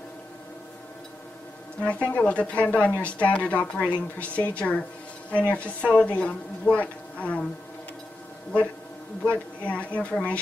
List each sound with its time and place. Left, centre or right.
1.8 s a woman's voice: left
9.2 s speech: left